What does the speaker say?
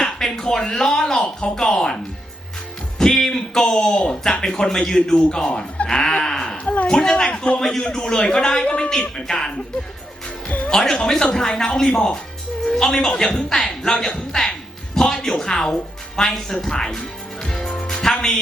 จะเป็นคนล่อหลอกเขาก่อน ทีมโกจะเป็นคนมายืนดูก่อน คุณจะแต่งตัวมายืนดูเลยก็ได้ก็ไม่ติดเหมือนกัน อ๋อเดี๋ยวเขาไม่เซอร์ไพรส์นะองลีบอก องลีบอกอย่าเพิ่งแต่ง เราอย่าเพิ่งแต่ง เพราะเดี๋ยวเขาไม่เซอร์ไพรส์ ทางนี้